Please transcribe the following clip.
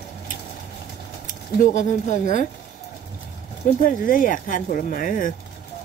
ดูกันเพลินๆนะ เพื่อนๆจะได้อยากทานผลไม้นะ